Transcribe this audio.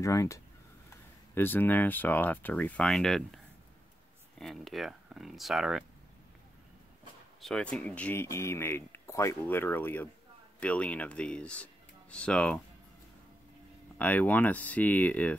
Joint is in there, so I'll have to refind it and yeah, and solder it. So I think GE made quite literally a billion of these. So I want to see if